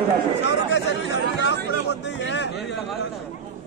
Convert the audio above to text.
100 रुपया सर्विस।